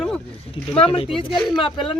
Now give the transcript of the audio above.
మమ్మల్ని తీసుకెళ్ళి మా పిల్లల్ని.